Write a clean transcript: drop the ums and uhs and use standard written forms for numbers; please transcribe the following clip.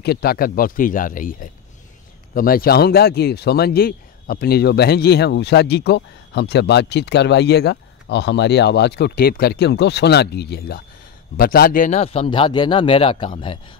की ताकत बढ़ती जा रही है। तो मैं चाहूँगा कि सुमन जी अपनी जो बहन जी हैं उषा जी को हमसे बातचीत करवाइएगा और हमारी आवाज़ को टेप करके उनको सुना दीजिएगा। बता देना, समझा देना मेरा काम है।